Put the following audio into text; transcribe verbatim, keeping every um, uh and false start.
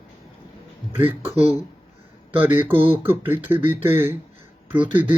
বৃক্ষ তার একক পৃথিবীতে প্রতিদিন।